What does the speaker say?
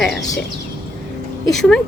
আসে। এ সময়।